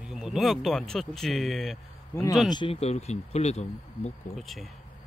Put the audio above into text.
이거 뭐 농약도 안 쳤지. 완전 농약 안 치니까 이렇게 벌레도 먹고. 그렇지.